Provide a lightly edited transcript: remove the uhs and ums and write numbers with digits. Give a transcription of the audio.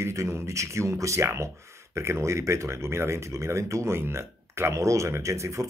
In 11 chiunque siamo, perché noi, ripeto, nel 2020-2021 in clamorosa emergenza infortunio.